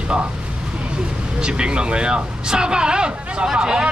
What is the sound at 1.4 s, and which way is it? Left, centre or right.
Speech, right.